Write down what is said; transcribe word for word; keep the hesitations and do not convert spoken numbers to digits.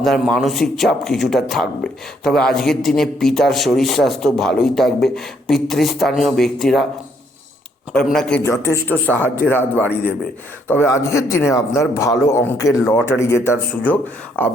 আপনার মানসিক চাপ কিছুটা থাকবে। তবে আজকের দিনে পিতার শরীর স্বাস্থ্য ভালোই থাকবে। পিতৃস্থানীয় ব্যক্তিরা আপনাকে যথেষ্ট সাহায্যের হাত বাড়িয়ে দেবে। তবে আজকের দিনে আপনার ভালো অঙ্কের লটারি জেতার সুযোগ।